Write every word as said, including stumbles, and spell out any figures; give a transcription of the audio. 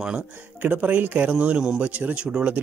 കിടപ്പറയിൽ കയറുന്നതിന് മുമ്പ് ചെറു ചൂടുവെള്ളത്തിൽ.